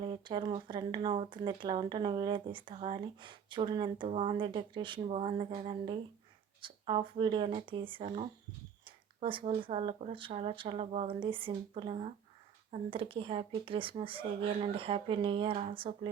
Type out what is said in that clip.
ఇచ్చారు. మా ఫ్రెండ్ నవ్వుతుంది, ఇట్లా ఉంటే నువ్వు వీడియో తీస్తావా అని. చూడండి ఎంత బాగుంది డెకరేషన్, బాగుంది కదండి. హాఫ్ వీడియోనే తీసాను. పశువుల సాల కూడా చాలా చాలా బాగుంది సింపుల్గా. అందరికీ happy Christmas again and happy new year also.